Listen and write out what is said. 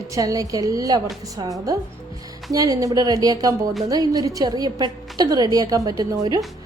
ചാനലിലേക്ക് എല്ലാവർക്കും സ്വാഗതം. ഞാൻ ഇന്നിവിടെ റെഡിയാക്കാൻ പോകുന്നത് ഇന്നൊരു ചെറിയ പെട്ടെന്ന് റെഡിയാക്കാൻ പറ്റുന്ന ഒരു